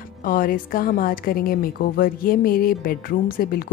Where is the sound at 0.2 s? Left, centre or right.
Left.